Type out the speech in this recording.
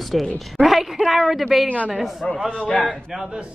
Stage. Ryker and I were debating on this. Now this.